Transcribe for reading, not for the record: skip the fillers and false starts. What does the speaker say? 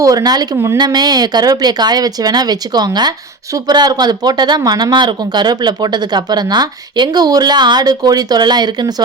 ஒரு நாளைக்கு முன்னமே கருவேப்பிலையை காய வச்சு வேணால் வச்சுக்கோங்க, சூப்பராக இருக்கும். அது போட்டால் தான் மணமாக இருக்கும். கருவேப்பிலை போட்டதுக்கு அப்புறம் தான். எங்கள் ஊரில் ஆடு கோழி தொலைலாம் இருக்குன்னு.